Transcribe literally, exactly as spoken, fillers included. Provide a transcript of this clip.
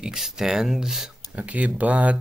extends, okay, but